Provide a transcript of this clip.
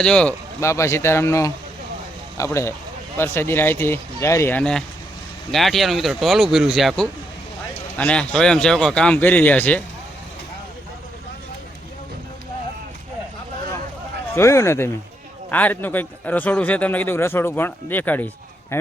જો બાપા સીતારામનો આપણે પ્રસાદી અહીંથી જારી અને ગાંઠિયાનું મિત્રો ટોલું ભર્યું છે આખું અને સ્વયંસેવકો કામ કરી રહ્યા છે. જોયું ને તમે, આ રીતનું કંઈક રસોડું છે. તમને કીધું રસોડું પણ દેખાડીશ.